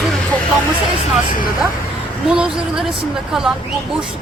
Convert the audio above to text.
Toplanması esnasında da molozların arasında kalan bu boşluk.